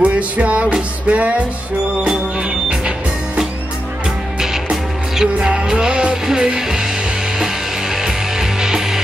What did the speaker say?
Wish I was special, but I'm a creep.